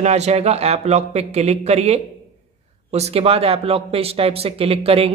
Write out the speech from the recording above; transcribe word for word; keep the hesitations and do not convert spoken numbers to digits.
आ जाएगा, app lock पे click करिए। उसके बाद ऐप लॉक पे इस टाइप से क्लिक करेंगे।